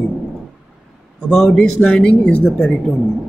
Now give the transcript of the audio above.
Above this lining is the peritoneum.